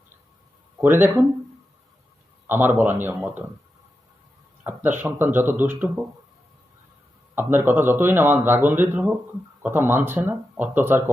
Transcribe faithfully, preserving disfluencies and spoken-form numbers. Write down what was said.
করে দেখুন আমার বলা নিয়ম মতন। আপনার সন্তান যত দুষ্ট হোক, আপনার কথা যতই না রাগান্বিত হোক, কথা মানছে না, অত্যাচার।